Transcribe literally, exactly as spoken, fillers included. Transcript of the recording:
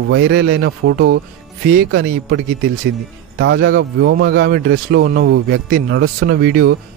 Viral అయిన photo fake అని ఇప్పటికీ తెలిసింది. తాజాగా వ్యోమగామి డ్రెస్లో ఉన్న ఓ వ్యక్తి నడుస్తున్న వీడియో.